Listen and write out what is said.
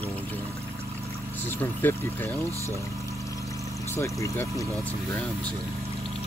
Gold here. This is from 50 pails, so looks like we've definitely got some grams here.